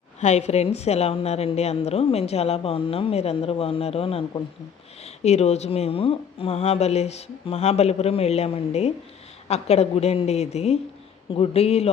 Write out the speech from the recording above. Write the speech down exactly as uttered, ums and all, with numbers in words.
Hi friends, ఎలా ఉన్నారండి అందరూ? మేము చాలా బాగున్నాం, మీరు అందరూ బాగున్నారు అని అనుకుంటున్నాం. ఈరోజు మేము మహాబలేశ్ మహాబలిపురం వెళ్ళామండి. అక్కడ గుడి అండి ఇది. గుడి.